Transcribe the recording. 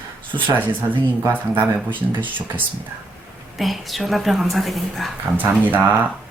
수술하신 선생님과 상담해 보시는 것이 좋겠습니다. 네, 좋은 답변 감사드립니다. 감사합니다.